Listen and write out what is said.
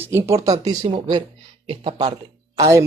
Importantísimo ver esta parte.